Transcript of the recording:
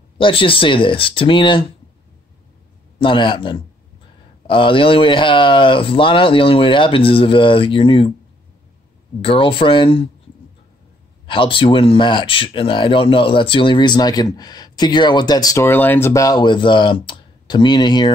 Let's just say this. Tameena, not happening. The only way to have Lana, the only way it happens is if your new girlfriend helps you win the match. And I don't know. That's the only reason I can figure out what that storyline's about with Tameena here.